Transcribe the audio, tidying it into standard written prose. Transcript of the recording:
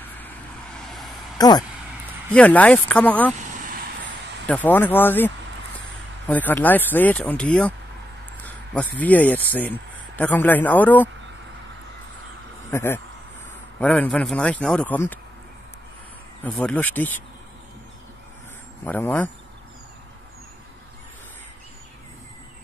Guck mal. Hier, Live-Kamera. Da vorne quasi. Was ihr gerade live seht. Und hier, was wir jetzt sehen. Da kommt gleich ein Auto. Warte, wenn von rechts ein Auto kommt. Das wird lustig. Warte mal.